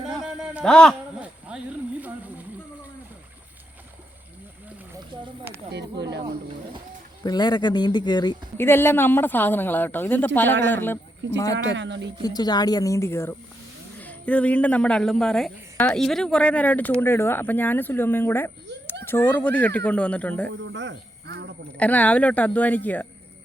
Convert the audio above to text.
പിള്ളേരൊക്കെ നീന്തി കയറി. ഇതെല്ലാം നമ്മുടെ സാധനങ്ങളാണ് കേട്ടോ. ഇതെന്താ പല കളറിൽ മാറ്റം. കിച്ചു ചാടിയാ നീന്തി കയറും. ഇത് വീണ്ടും നമ്മുടെ അള്ളുംപാറ. ഇവർ കുറേ നേരമായിട്ട് ചൂണ്ടയിടുക. അപ്പം ഞാനും സുലുമ്മയും കൂടെ ചോറ് പൊതി കെട്ടിക്കൊണ്ട് വന്നിട്ടുണ്ട്. കാരണം രാവിലെ തൊട്ട് അധ്വാനിക്കുക.